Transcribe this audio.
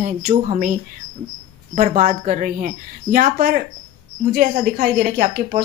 हैं जो हमें बर्बाद कर रहे हैं। यहाँ पर मुझे ऐसा दिखाई दे रहा है कि आपके